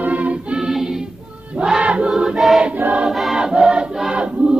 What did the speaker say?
Bwabu beto babo twavutuka.